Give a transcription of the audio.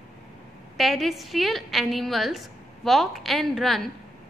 Terrestrial animals walk and run.